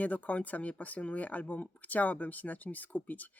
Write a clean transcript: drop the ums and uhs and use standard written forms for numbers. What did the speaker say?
Nie do końca mnie pasjonuje albo chciałabym się na czymś skupić.